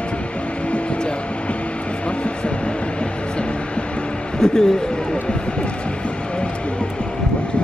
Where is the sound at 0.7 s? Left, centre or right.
Left.